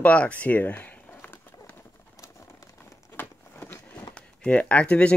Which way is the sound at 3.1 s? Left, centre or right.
Left.